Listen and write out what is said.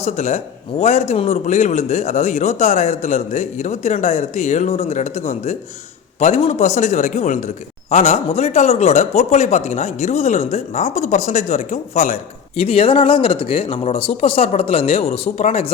மாதத்தில் 3300 புள்ளிகள் விழுந்து, அதாவது 26,000லேருந்து 22,700ங்கிற இடத்துக்கு வந்து 13% வரைக்கும் விழுந்திருக்கு. ஆனால் முதலீட்டாளர்களோட போர்ட்ஃபோலியோ பார்த்தீங்கன்னா 20லேருந்து 40% வரைக்கும் ஃபால் ஆயிருக்கு. இது எதனாலங்கிறதுக்கு நம்மளோட சூப்பர் ஸ்டார் படத்துலேருந்தே ஒரு சூப்பரான.